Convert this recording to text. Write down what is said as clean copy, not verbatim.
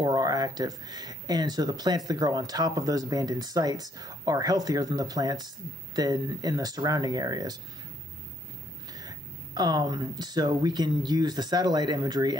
Or are active. And so the plants that grow on top of those abandoned sites are healthier than the plants in the surrounding areas. So we can use the satellite imagery.